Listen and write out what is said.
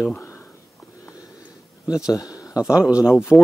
I thought it was an old Ford.